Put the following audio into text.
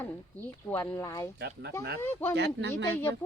ผีกวนหลาย จัดหนัก ว่ามันผีใจย